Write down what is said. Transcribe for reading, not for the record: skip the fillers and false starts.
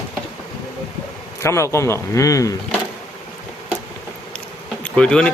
কামড়াও কামড়াও। কইটুকুনি।